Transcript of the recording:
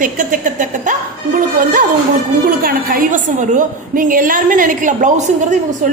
தெக்க தெக்க தெக்கத்தான் உங்களுக்கு வந்து அது உங்களுக்கான கைவசம் வரும். நீங்கள் எல்லாருமே நினைக்கலாம் ப்ளவுஸுங்கிறது இவங்க சொல்லி.